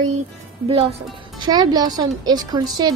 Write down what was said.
Blossom. Cherry blossom is considered